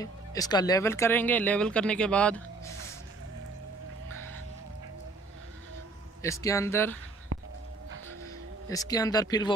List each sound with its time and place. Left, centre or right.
0.0 s speech: centre
6.2 s speech: centre
7.3 s a sound: right
8.6 s speech: centre